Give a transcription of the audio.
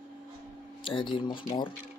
ادي المسمار.